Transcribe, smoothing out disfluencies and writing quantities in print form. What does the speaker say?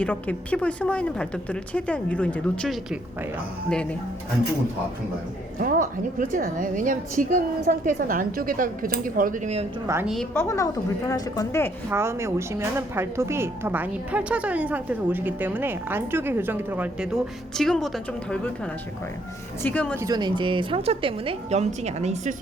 이렇게 피부에 숨어있는 발톱들을 최대한 위로 이제 노출시킬 거예요. 네네. 안쪽은 더 아픈가요? 아니요, 그렇진 않아요. 왜냐면 지금 상태에서는 안쪽에다 교정기 걸어드리면 좀 많이 뻐근하고 더 불편하실 건데, 다음에 오시면은 발톱이 더 많이 펼쳐져 있는 상태에서 오시기 때문에 안쪽에 교정기 들어갈 때도 지금보단 좀 덜 불편하실 거예요. 지금은 기존에 이제 상처 때문에 염증이 안에 있을 수